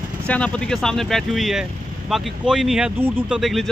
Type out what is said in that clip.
सेनापति के सामने बैठी हुई है, बाकी कोई नहीं है। दूर दूर तक देख लीजिए।